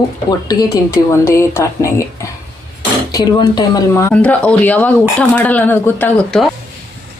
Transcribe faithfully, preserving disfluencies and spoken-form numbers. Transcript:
ಒಟ್ಟಿಗೆ ತಿಂತೀವಿ ಒಂದೇ ತಾಟ್ನಾಗೆ. ಕೆಲವೊಂದು ಟೈಮಲ್ಲಿ ಮಾ ಅಂದ್ರೆ ಅವ್ರು ಯಾವಾಗ ಊಟ ಮಾಡಲ್ಲ ಅನ್ನೋದು ಗೊತ್ತಾಗುತ್ತೋ.